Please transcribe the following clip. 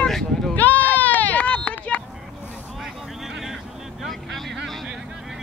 Good! Good job, good job.